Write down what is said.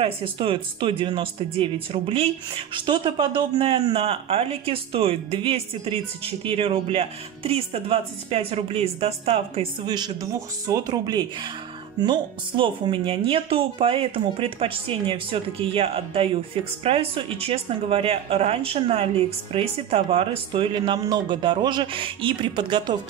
Прайсе стоит 199 рублей. Что-то подобное на Алике стоит 234 рубля, 325 рублей с доставкой свыше 200 рублей. Ну, слов у меня нету, поэтому предпочтение все-таки я отдаю Фикс Прайсу. И, честно говоря, раньше на Алиэкспрессе товары стоили намного дороже, и при подготовке